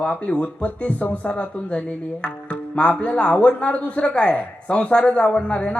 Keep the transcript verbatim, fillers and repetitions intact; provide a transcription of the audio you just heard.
आपली उत्पत्ती संसारातून झालेली आहे, मग आपल्याला आवडणार दुसरं काय आहे? संसारच आवडणार आहे ना.